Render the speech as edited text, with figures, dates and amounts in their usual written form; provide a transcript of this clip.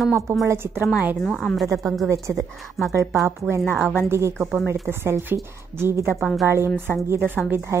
ഒപ്പമുള്ള ചിത്രമായിരുന്നു അമൃത പങ്കുവച്ചത്. മകൾ പാപ്പു എന്ന അവന്തികയ്ക്കൊപ്പം എടുത്ത സെൽഫി. ജീവിത പങ്കാളിയും സംഗീത സംവിധായകനുമായ.